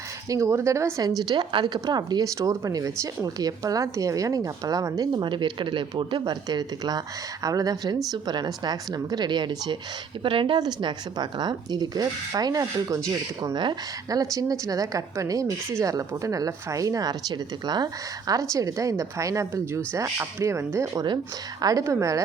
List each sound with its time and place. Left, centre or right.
0.3 s speech: right
1.3 s speech: right
5.1 s speech: right
7.4 s speech: right
8.1 s speech: right
10.2 s a woman's voice: right
10.6 s speech: right
13.4 s speech: right
14.1 s speech: right
18.3 s speech: right
21.6 s speech: right
21.8 s speech: right